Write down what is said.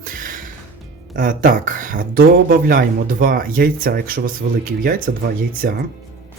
Так, додаємо 2 яйця, якщо у вас великі яйця, 2 яйця.